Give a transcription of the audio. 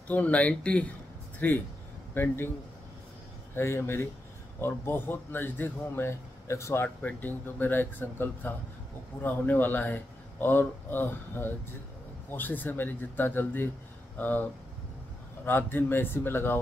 तो 93 पेंटिंग है ये मेरी और बहुत नज़दीक हूँ मैं 108 पेंटिंग, जो मेरा एक संकल्प था वो पूरा होने वाला है। और कोशिश है मेरी जितना जल्दी रात दिन मैं इसी में लगा।